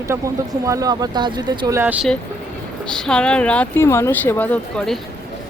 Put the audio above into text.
2টা পর্যন্ত ঘুমালো, আবার তাহাজ্জুদে চলে আসে। সারা রাতই মানুষ ইবাদত করে।